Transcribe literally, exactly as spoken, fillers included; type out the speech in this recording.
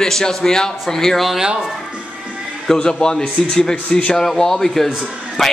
That shouts me out from here on out goes up on the C T F X C shout out wall because.